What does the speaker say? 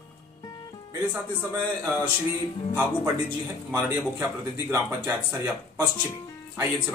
मेरे साथ इस समय श्री फागू पंडित जी हैं, माननीय मुखिया प्रतिनिधि ग्राम पंचायत सरिया पश्चिमी। आइए इनसे।